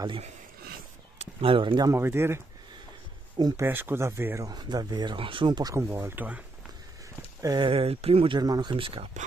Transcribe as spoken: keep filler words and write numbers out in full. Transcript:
Allora andiamo a vedere un pesco davvero, davvero, sono un po' sconvolto, eh. È il primo germano che mi scappa.